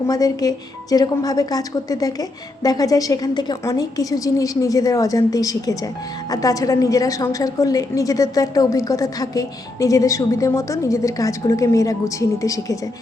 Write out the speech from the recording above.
ঠাকুমাদেরকে যেরকমভাবে কাজ করতে দেখে, দেখা যায় সেখান থেকে অনেক কিছু জিনিস নিজেদের অজান্তেই শিখে যায়। আর তাছাড়া নিজেরা সংসার করলে নিজেদের তো একটা অভিজ্ঞতা থাকেই, নিজেদের সুবিধে মতো নিজেদের কাজগুলোকে মেয়েরা গুছিয়ে নিতে শিখে যায়।